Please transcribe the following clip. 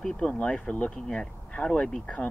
People in life are looking at, how do I become